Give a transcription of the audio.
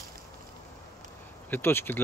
Леточки для